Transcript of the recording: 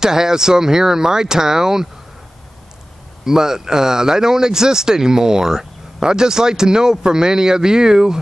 To have some here in my town, but they don't exist anymore. I'd just like to know from any of you.